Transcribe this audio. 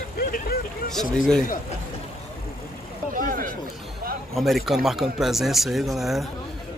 Se liga aí. O americano marcando presença aí, galera.